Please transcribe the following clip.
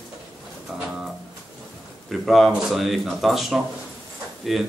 Pripravljamo se na njih natančno in.